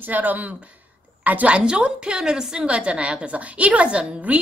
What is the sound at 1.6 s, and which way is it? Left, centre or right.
A woman's voice, centre.